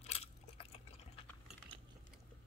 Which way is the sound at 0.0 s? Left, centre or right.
Left.